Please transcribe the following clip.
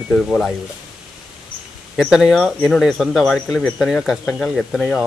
போல் ஆகிவிடும். எத்தனையோ என்னுடைய சொந்த வாழ்க்கையிலும் எத்தனையோ கஷ்டங்கள், எத்தனையோ.